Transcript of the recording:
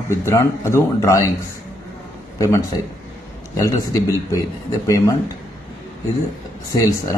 Withdrawn, அதுவும் drawings payment side. Electricity bill paid, இது payment, இது சேல்ஸ்.